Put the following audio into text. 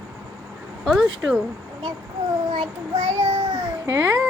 ও দুষ্টু। দেখো, বলো। হ্যাঁ।